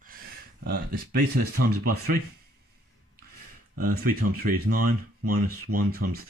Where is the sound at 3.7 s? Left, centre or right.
Right.